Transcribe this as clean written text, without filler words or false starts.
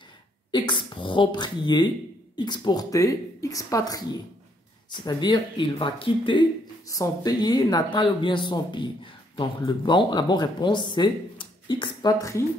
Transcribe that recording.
Exproprier, exporter, expatrier. C'est-à-dire, il va quitter son pays natal ou bien son pays. Donc, la bonne réponse, c'est expatrier.